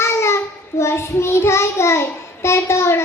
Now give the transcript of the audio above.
બાલક વશમી થઈ ગઈ. તે તો.